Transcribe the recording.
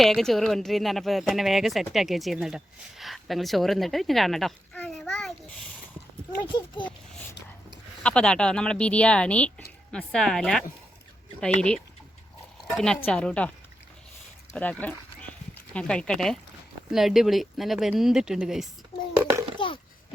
വേഗം ചോറ് കൊണ്ടുവരുന്ന പറഞ്ഞപ്പോൾ തന്നെ വേഗം സെറ്റാക്കി വെച്ചിരുന്നു കേട്ടോ. അപ്പം ഞങ്ങൾ ചോറ് തിന്നിട്ട് ഇനി കാണാം കേട്ടോ. അപ്പോൾ അതാട്ടോ നമ്മളെ ബിരിയാണി, മസാല, തൈര്, പിന്നെ അച്ചാറും കേട്ടോ. അപ്പോൾ ഇതാക്കണം, ഞാൻ കഴിക്കട്ടെ. നല്ല അടിപൊളി, നല്ല വെന്തിട്ടുണ്ട് ഗൈസ്.